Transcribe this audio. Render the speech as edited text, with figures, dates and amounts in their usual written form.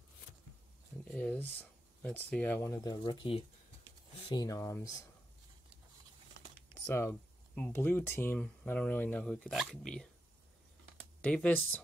It is. It's the one of the rookie phenoms. It's a blue team. I don't really know who that could be. Davis.